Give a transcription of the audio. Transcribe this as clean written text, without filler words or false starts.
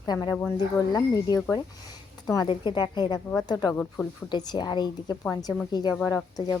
Camera বন্দি করলাম video করে, তো তোমাদেরকে দেখাই। দেখো কত টগর ফুল ফুটেছে। আর এইদিকে পঞ্চমুখী জবা, রক্ত জবা।